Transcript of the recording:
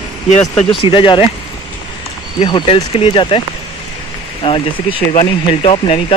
ये रास्ता जो सीधा जा रहा है ये होटल्स के लिए जाता है, जैसे कि शेरवानी हिल टॉप, नैनीताल।